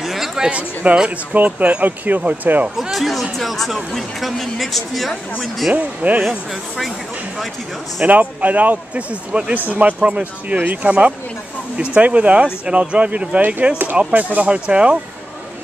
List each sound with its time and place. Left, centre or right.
0.0 s a sound: centre
0.5 s a man's voice: right
2.8 s speech: centre
5.7 s speech: right
8.0 s a man's voice: right